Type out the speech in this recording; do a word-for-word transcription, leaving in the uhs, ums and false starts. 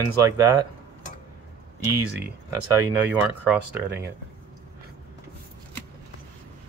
Like that, easy. That's how you know you aren't cross-threading it.